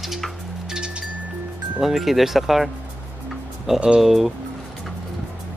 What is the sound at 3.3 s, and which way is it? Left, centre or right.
Music, centre.